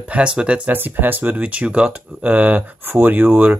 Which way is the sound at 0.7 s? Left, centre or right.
Right.